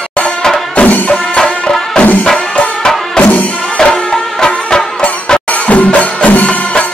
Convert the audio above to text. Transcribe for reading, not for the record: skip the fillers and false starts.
(no speech)